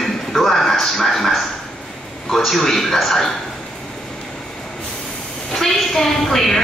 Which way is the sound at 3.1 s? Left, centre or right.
Centre.